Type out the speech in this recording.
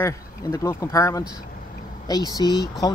In the glove compartment, AC comes.